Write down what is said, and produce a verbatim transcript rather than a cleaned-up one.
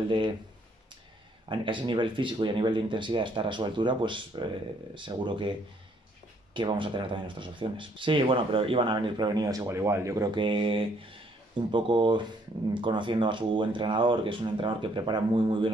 De a ese nivel físico y a nivel de intensidad estar a su altura, pues eh, seguro que, que vamos a tener también nuestras opciones. Sí, bueno, pero iban a venir prevenidos igual igual. Yo creo que un poco conociendo a su entrenador, que es un entrenador que prepara muy muy bien.